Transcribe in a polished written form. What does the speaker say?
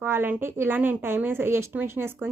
కావాలంటే ఇలా నేను టైం ఎస్టిమేషన్ వేసుకొని.